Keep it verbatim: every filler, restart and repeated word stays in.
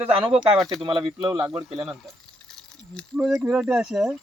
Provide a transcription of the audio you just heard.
त्याचा अनुभव काय वाटते तुम्हाला विप्लव लागवड केल्यानंतर? विप्लव एक व्हेरायटी अशी आहे.